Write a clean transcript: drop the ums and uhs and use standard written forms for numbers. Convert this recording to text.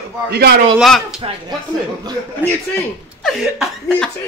You got it on lock. What? Come here. Give me a chain. Give me a chain.